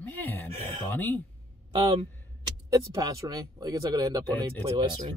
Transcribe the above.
Man, Bad Bunny. It's a pass for me. Like, it's not gonna end up on any playlist.